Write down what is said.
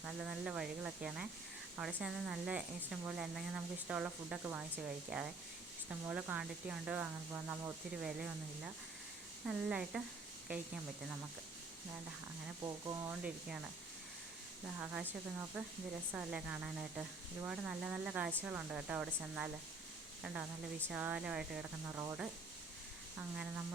നല്ല നല്ല വഴികളൊക്കെയാണ്. അവിടെ ചെന്ന് നല്ല ഇഷ്ടം പോലെ എന്തെങ്കിലും നമുക്ക് ഇഷ്ടമുള്ള ഫുഡൊക്കെ വാങ്ങിച്ച് കഴിക്കാവേ. ഇഷ്ടംപോലെ ക്വാണ്ടിറ്റി ഉണ്ട്. അങ്ങനെ നമ്മൾ ഒത്തിരി വിലയൊന്നുമില്ല, നല്ലതായിട്ട് കഴിക്കാൻ പറ്റും നമുക്ക്. വേണ്ട, അങ്ങനെ പോയിക്കൊണ്ടിരിക്കുകയാണ്. ആകാശമൊക്കെ നോക്ക്, ഇത് രസമല്ലേ കാണാനായിട്ട്. ഒരുപാട് നല്ല നല്ല കാഴ്ചകളുണ്ട് കേട്ടോ അവിടെ ചെന്നാൽ. കണ്ടോ, നല്ല വിശാലമായിട്ട് കിടക്കുന്ന റോഡ്. അങ്ങനെ നമ്മൾ.